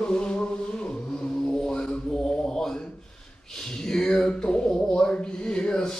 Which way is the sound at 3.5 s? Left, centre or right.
Centre.